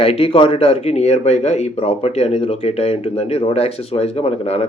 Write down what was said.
IT కారిడార్కి near బైగా ఈ property అనేది locate అయి ఉంటుందండి. రోడ్ యాక్సెస్ వైజ్గా మనకు నానా.